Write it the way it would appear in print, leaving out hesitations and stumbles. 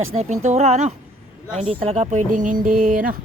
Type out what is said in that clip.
Na yung pintura, no? Ay, hindi talaga pwedeng hindi, ano.